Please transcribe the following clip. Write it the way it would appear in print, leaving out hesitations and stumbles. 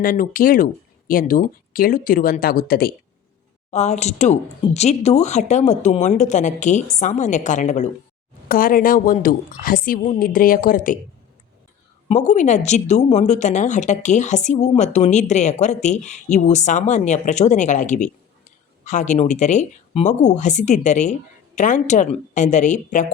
ನನ್ನನ್ನು ಕೇಳು ಎಂದು ಕೇಳುತ್ತಿರುವಂತಾಗುತ್ತದೆ. ಪಾರ್ಟ್ 2: ಜಿದ್ದು, ಹಠ ಮತ್ತು ಮೊಂಡುತನಕ್ಕೆ ಸಾಮಾನ್ಯ ಕಾರಣಗಳು. ಕಾರಣ 1: ಹಸಿವು, ನಿದ್ರೆಯ ಕೊರತೆ. ಮಗುವಿನ ಜಿದ್ದು, ಮೊಂಡುತನ, ಹಠಕ್ಕೆ ಹಸಿವು ಮತ್ತು ನಿದ್ರೆಯ ಕೊರತೆ ಇವು ಸಾಮಾನ್ಯ ಪ್ರಚೋದನೆಗಳಾಗಿವೆ. ಹಾಗೆ ನೋಡಿದರೆ ಮಗು ಹಸಿದಿದ್ದರೆ ಟ್ಯಾಂಟ್ರಮ್ ಎಂದರೆ.